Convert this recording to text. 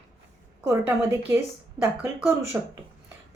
कोर्टामध्ये केस दाखल करू शकतो.